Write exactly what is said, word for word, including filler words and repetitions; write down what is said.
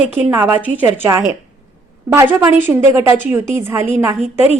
देखील नावाची चर्चा आहे. भाजप आणि शिंदे गटाची युती झाली नाही तरी.